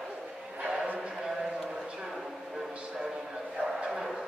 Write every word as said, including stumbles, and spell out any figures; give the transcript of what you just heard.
Riding trial number two will be starting at two.